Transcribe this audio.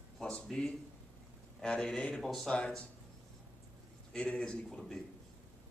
Plus b. Add 8a to both sides. 8a is equal to b.